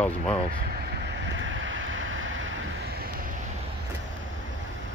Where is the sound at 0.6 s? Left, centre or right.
Right.